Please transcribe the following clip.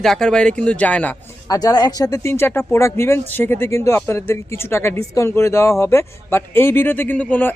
ঢাকার বাইরে কিন্তু যায় না। আর যারা একসাথে 3-4টা প্রোডাক্ট নেবেন সেক্ষেত্রে কিন্তু আপনাদেরকে কিছু টাকা ডিসকাউন্ট করে দেওয়া হবে। বাট এই ভিডিওতে কিন্তু কোনো